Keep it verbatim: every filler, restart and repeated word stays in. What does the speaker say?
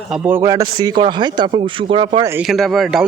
বড় করে একটা সিঁড়ি করা হয়, তারপর উঁচু করার পর এইখানটা আবার ডাউন।